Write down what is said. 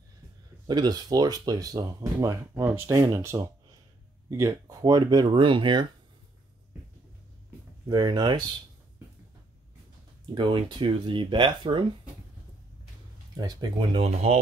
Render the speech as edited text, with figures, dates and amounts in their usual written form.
Look at this floor space though. Look at where I'm standing. So you get quite a bit of room here. Very nice. Going to the bathroom. Nice big window in the hall.